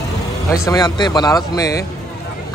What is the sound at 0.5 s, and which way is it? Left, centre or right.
Speech, centre.